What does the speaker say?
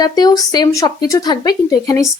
এটাতেও সেম সবকিছু থাকবে, কিন্তু এখানে।